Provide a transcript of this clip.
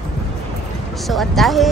So at dahil